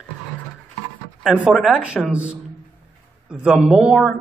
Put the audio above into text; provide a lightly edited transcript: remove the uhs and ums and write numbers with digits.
And for actions, the more